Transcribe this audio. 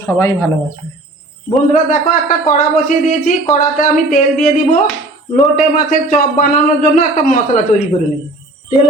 সবাই ভালোবাসবে। বন্ধুরা দেখো, একটা কড়া বসিয়ে দিয়েছি, কড়াতে আমি তেল দিয়ে দিব। লোটে মাছের চপ বানানোর জন্য একটা মশলা তৈরি করে নেব। তেল।